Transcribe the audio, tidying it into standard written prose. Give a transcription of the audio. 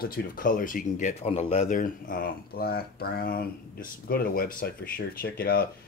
Multitude of colors you can get on the leather, black, brown. Just go to the website for sure. Check it out.